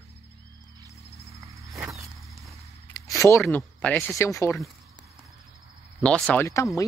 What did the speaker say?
Forno, parece ser um forno. Nossa, olha o tamanho.